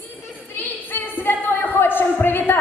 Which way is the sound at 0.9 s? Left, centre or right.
Left.